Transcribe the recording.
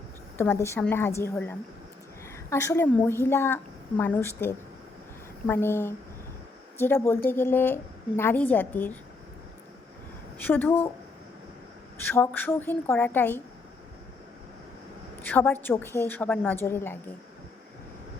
তোমাদের সামনে হাজির হলাম। আসলে মহিলা মানুষদের, মানে যেটা বলতে গেলে নারী জাতির শুধু শখ শৌখিন করাটাই সবার চোখে সবার নজরে লাগে।